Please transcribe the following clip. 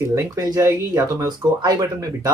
Link मिल जाएगी, या तो मैं उसको आई बटन में भी डाल।